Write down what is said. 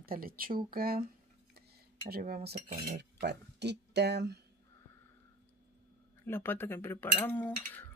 Esta lechuga. Arriba vamos a poner patita. La pata que preparamos.